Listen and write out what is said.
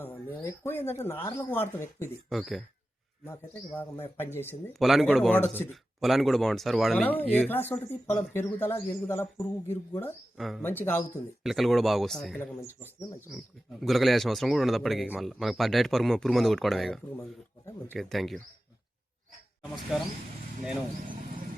మేము ఎక్కువ ఏంటంటే నార్లకు వాడతాం ఎక్కువ ఇది. ఓకే. మాకైతే బాగా పనిచేసింది. పొలానికి కూడా బాగుంటుంది సార్. వాడొచ్చు ఇది. పొలానికి కూడా బాగుంటుంది సార్ వాడని. పొలం ఏ క్లాస్ ఉంటుంది, పొలం పెరుగుదల గిరుగుదల పురుగు గిరుగు కూడా మంచిగా ఆగుతుంది. పిలకలు కూడా బాగా వస్తాయి. పిల్లలు మంచిగా వస్తుంది, మంచిగా ఉంటుంది. గులకలు వేయాల్సిన అవసరం కూడా ఉండదు అప్పటికి. మళ్ళీ మనకు డైరెక్ట్ పురుగు మందు కొట్టుకోవడమే. పురుగు మందు కొట్టుకుంటే మంచిగా. Okay, thank you. నమస్కారం. నేను